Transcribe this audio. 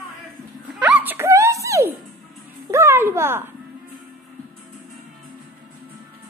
Aç crazy. Galiba.